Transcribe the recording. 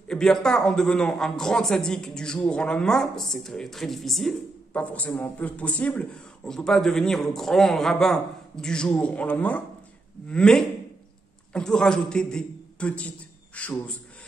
Eh bien, pas en devenant un grand tzaddik du jour au lendemain, c'est très, très difficile, pas forcément possible, on ne peut pas devenir le grand rabbin du jour au lendemain, mais on peut rajouter des petites choses.